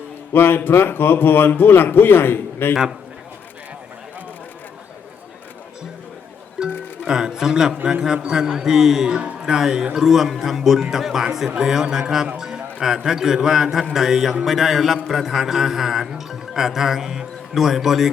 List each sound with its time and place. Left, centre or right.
0.3 s a man's voice: left
6.6 s music: centre
8.0 s a man's voice: centre
9.1 s a man's voice: right
12.4 s music: centre
12.8 s a man's voice: centre
15.0 s music: centre